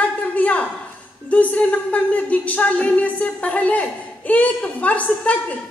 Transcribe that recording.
कर दिया। दूसरे नंबर में दीक्षा लेने से पहले एक वर्ष तक।